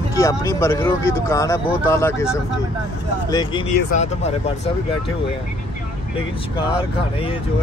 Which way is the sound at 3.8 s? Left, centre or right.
Left.